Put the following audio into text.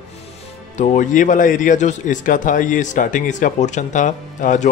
तो ये वाला एरिया जो इसका था, ये स्टार्टिंग इसका पोर्शन था जो।